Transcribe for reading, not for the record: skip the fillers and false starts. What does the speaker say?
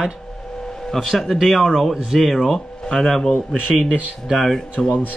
I've set the DRO at 0, and then we'll machine this down to 1